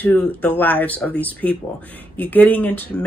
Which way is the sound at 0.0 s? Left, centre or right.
Centre.